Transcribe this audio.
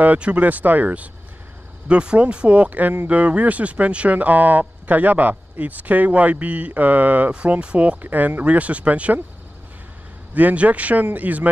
Tubeless tires. The front fork and the rear suspension are Kayaba. It's KYB front fork and rear suspension. The injection is